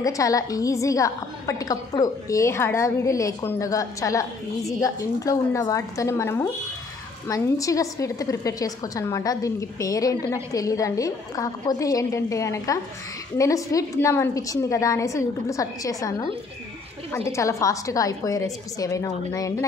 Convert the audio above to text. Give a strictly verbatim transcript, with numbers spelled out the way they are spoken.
చాలా ఈజీగా అప్పటికప్పుడు ఏ హడావిడి లేకుండా చాలా ఈజీగా ఇంట్లో ఉన్న వాటితోనే మనము మంచిగా స్వీట్ అయితే ప్రిపేర్ చేసుకోవచ్చు అనమాట. దీనికి పేరేంటో నాకు తెలియదండి. కాకపోతే ఏంటంటే కనుక నేను స్వీట్ తిందామనిపించింది కదా అనేసి యూట్యూబ్లో సెర్చ్ చేశాను. అంటే చాలా ఫాస్ట్గా అయిపోయే రెసిపీస్ ఏవైనా ఉన్నాయంటే.